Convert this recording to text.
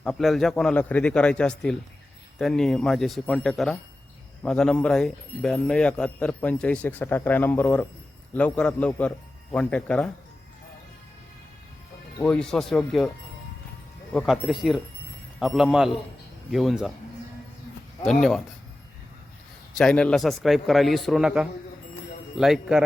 आपल्याला ज्या कोणाला खरेदी करायच्या असतील त्यांनी माझ्याशी कॉन्टॅक्ट करा. माझा नंबर आहे 9271456111. या नंबरवर लवकरात लवकर कॉन्टॅक्ट करा व विश्वासयोग्य व खात्रीशीर आपला माल घेऊन जा. धन्यवाद. चॅनलला सबस्क्राईब करायला विसरू नका, लाईक करा.